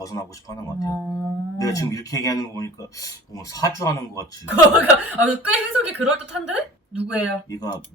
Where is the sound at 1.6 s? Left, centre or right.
Centre.